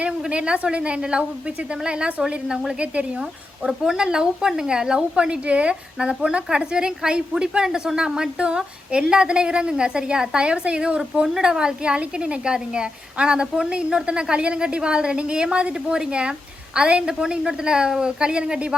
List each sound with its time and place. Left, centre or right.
0.0 s a woman's voice: right
3.7 s a woman's voice: centre